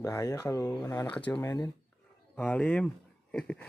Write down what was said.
Bahaya kalau anak-anak kecil mainin. Bang Alim.